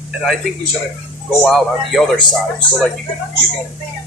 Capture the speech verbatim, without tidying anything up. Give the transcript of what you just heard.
And I think he's gonna go out on the other side. So like you can you can.